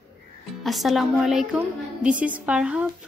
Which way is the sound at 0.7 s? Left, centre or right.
Centre.